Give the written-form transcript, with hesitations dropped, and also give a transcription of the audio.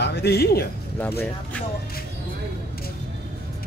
Tí nhỉ? Làm về.